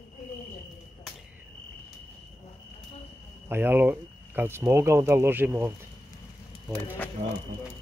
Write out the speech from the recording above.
A ja kad smogao, onda ložim ovde. Ovde. Aha.